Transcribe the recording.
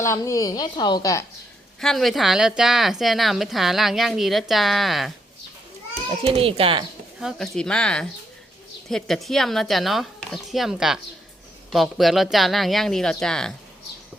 หล่ำนี่ยายเฒ่ากะ หั่นไว้ถ่าแล้วจ้าแช่น้ำไว้ถ่าล้างอย่างดีแล้วจ้า แล้วที่นี่กะเฮากะสิมา เฮ็ดกระเทียมเนาะจ้ะเนาะกระเทียมกะ ปอกเปลือกแล้วจ้าล้างอย่างดีแล้วจ้า